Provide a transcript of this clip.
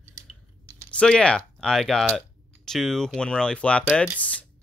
So yeah, I got two Windmereli Flatbeds.